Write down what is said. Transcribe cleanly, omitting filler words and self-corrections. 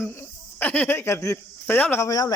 ก็สิพยายามแหละครับ พยายามแหละ